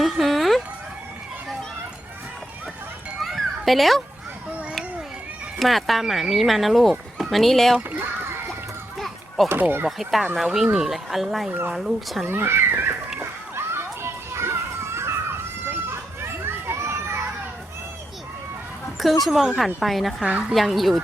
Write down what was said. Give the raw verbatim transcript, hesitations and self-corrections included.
อือหือ ไปเร็ว มาตามหมามีมานะลูก มานี่เร็ว โอ้โห บอกให้ตามมาวิ่งหนีเลย อะไรวะลูกฉันเนี่ย ครึ่งชั่วโมงผ่านไปนะคะ ยังอยู่